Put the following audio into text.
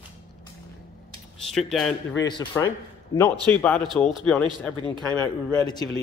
Strip down the rear subframe. Not too bad at all, to be honest. Everything came out relatively